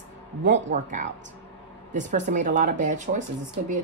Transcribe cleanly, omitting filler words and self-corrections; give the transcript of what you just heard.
Won't work out. This person made a lot of bad choices. This could be a